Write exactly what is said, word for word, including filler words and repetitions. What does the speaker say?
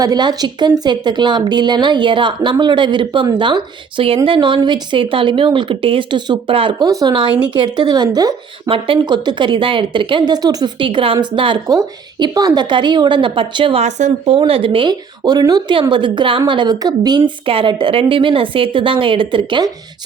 பதிலாக சிக்கன் சேர்த்துக்கலாம், அப்படி இல்லைன்னா எறா, நம்மளோட விருப்பம் தான். ஸோ எந்த நான்வெஜ் சேர்த்தாலுமே உங்களுக்கு டேஸ்ட்டு சூப்பராக இருக்கும். ஸோ நான் இன்றைக்கி எடுத்தது வந்து மட்டன் கொத்துக்கறி தான் எடுத்திருக்கேன். ஜஸ்ட் ஒரு ஃபிஃப்டி கிராம்ஸ் தான் இருக்கும். இப்போ அந்த கறியோட அந்த பச்சை வாசம் போனதுமே ஒரு நூற்றி ஐம்பது கிராம் அளவுக்கு பீன்ஸ், கேரட் ரெண்டுமே நான் சேர்த்து தாங்க எடுத்திருக்கேன்.